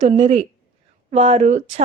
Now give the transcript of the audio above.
దున్నిరి. వారు.